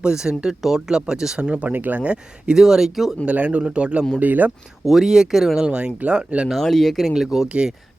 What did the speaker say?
40 cent டோட்டலாக purchase பண்ணாலும் பண்ணிக்கலாங்க. இது வரைக்கும் இந்த லேண்டு ஒன்றும் டோட்டலாக முடியல. 1 ஏக்கர் வேணாலும் வாங்கிக்கலாம். இல்லை 4 ஏக்கர் எங்களுக்கு ஓகே.